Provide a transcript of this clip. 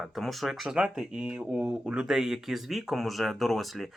Тому що, якщо знаєте, і у людей, які з віком уже дорослі,